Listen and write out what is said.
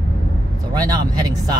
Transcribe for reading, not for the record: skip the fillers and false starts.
So right now I'm heading south.